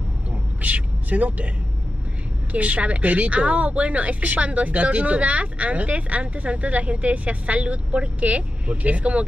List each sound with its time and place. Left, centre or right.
0.6 s a man's voice: right
2.5 s a woman's voice: right